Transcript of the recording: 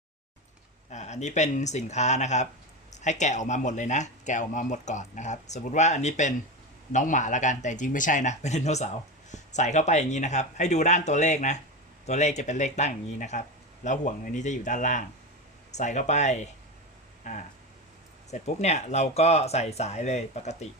อันนี้เป็นสินค้านะครับ ให้แกะออกมาหมดเลยนะ แกะออกมาหมดก่อนนะครับ สมมุติว่าอันนี้เป็นน้องหมาละกัน แต่จริงไม่ใช่นะ เป็นไดโนเสาร์ ใส่เข้าไปอย่างนี้นะครับ ให้ดูด้านตัวเลขนะ ตัวเลขจะเป็นเลขตั้งอย่างนี้นะครับ แล้วห่วงอันนี้จะอยู่ด้านล่าง ใส่เข้าไป เสร็จปุ๊บเนี่ยเราก็ใส่สายเลยปกติ